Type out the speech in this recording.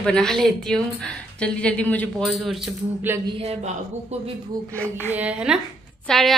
बना लेती हूँ जल्दी जल्दी, मुझे बहुत ज़ोर से भूख लगी है, बाबू को भी भूख लगी है, है ना। साढ़े।